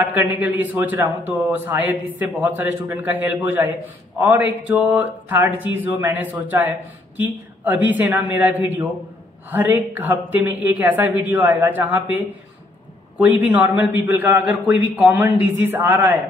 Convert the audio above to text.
करने के लिए सोच रहा हूँ, तो शायद इससे बहुत सारे स्टूडेंट का हेल्प हो जाए। और एक जो थर्ड चीज़ जो मैंने सोचा है कि अभी से ना मेरा वीडियो हर एक हफ्ते में एक ऐसा वीडियो आएगा जहाँ पे कोई भी नॉर्मल पीपल का अगर कोई भी कॉमन डिजीज आ रहा है।